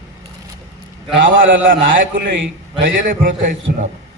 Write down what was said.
గ్రామాలలో నాయకుల్ని ప్రజలే ప్రోత్సహిస్తున్నారు.